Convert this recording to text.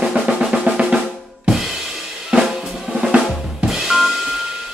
(no speech)